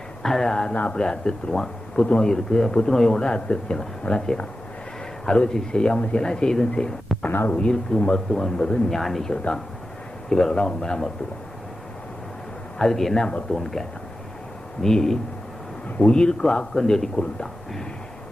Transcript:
அதெல்லாம் அப்படியே அறுத்து எடுத்துருவான். புற்றுநோய் இருக்குது, புற்றுநோயோட அறுத்து எடுத்துக்கலாம், அதெல்லாம் செய்யலாம். அறுவை சிகிச்சை செய்யாமல் செய்யலாம், செய்தும் செய்யலாம். ஆனால் உயிருக்கு மருத்துவம் என்பது ஞானிகள் தான். இவர்கள் தான் உண்மையான மருத்துவம். அதுக்கு என்ன மருத்துவம்னு கேட்டான். நீ உயிருக்கு ஆக்கம் தேடி கொடுத்தான்.